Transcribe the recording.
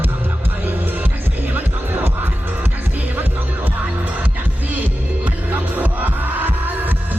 จังสี่มันต้องถอนจังสี่มันต้องถอนจังสี่มันต้องถอน